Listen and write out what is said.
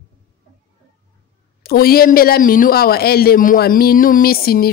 Oyembela Minou awa, elle et moi, Minou Miss.